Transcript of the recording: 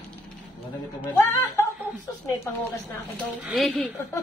Wow! Sus, may panghugas na ako doon.